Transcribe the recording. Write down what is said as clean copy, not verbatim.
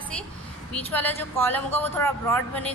से बीच वाला जो कॉलम होगा वो थोड़ा ब्रॉड बनेगा।